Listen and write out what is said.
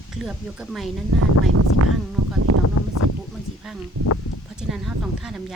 เคลือบอยู่กับไม้นานๆ ไม้มันสิพังเนาะค่ะพี่น้องเนาะ มันสิผุ มันสิพัง เพราะฉะนั้นเราต้องทาน้ำยา